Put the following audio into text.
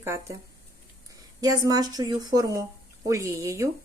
Я змащую форму олією.